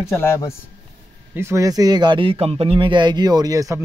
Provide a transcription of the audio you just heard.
चला है बस। इस वजह से ये गाड़ी कंपनी में जाएगी और ये सब।